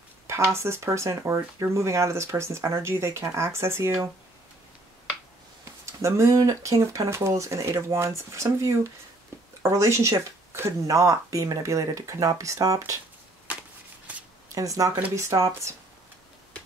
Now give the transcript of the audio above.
Past this person, or you're moving out of this person's energy. They can't access you. The Moon, King of Pentacles, and the Eight of Wands. For some of you, a relationship could not be manipulated. It could not be stopped. And it's not going to be stopped.